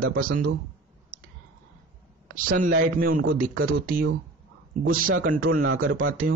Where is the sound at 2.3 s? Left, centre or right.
Right.